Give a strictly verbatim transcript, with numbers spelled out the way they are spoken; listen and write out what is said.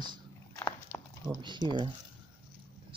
Over here.